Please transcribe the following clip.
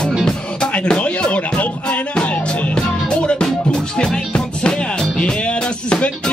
Eine neue oder auch eine alte. Oder du buchst dir ein Konzert. Ja, das ist wirklich.